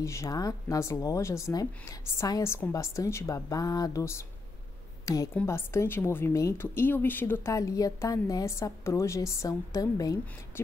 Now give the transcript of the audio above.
Já nas lojas, né? Saias com bastante babados, com bastante movimento, e o vestido Thalia tá nessa projeção também de